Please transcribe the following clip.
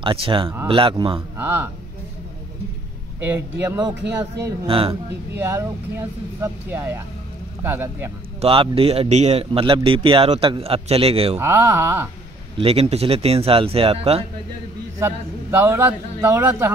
अच्छा, हाँ। ब्लॉक में। हाँ, SDMO खिया से, हाँ। DPRO खिया से, सबसे आया कागज यहाँ। तो आप मतलब DPRO तक आप चले गए हो? हाँ हाँ। लेकिन पिछले 3 साल से आपका सब दौड़त दौड़त।